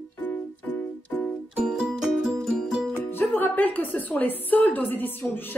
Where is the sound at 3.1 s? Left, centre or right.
Left.